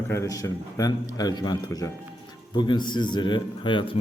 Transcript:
Kardeşlerim, ben Ercüment Hoca. Bugün sizlere hayatımız